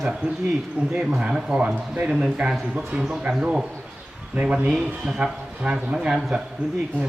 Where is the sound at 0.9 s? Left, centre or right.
Right.